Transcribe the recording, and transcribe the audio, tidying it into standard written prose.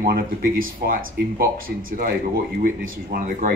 One of the biggest fights in boxing today, but what you witnessed was one of the great.